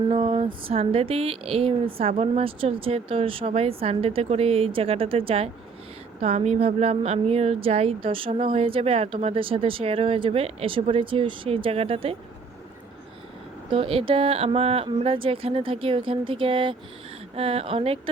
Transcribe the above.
সানডেতেই এই শ্রাবণ মাস চলছে, তো সবাই সানডেতে করে এই জায়গাটাতে যায়। তো আমি ভাবলাম আমিও যাই, দর্শনও হয়ে যাবে আর তোমাদের সাথে শেয়ারও হয়ে যাবে। এসে পড়েছি সেই জায়গাটাতে। তো এটা আমরা যেখানে থাকি ওইখান থেকে অনেকটা।